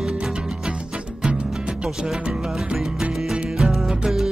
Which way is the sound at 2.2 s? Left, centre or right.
Centre.